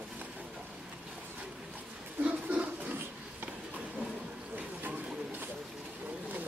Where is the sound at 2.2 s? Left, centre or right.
Right.